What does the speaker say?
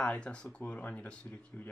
Állítasz, akkor annyira szűri ki ugye.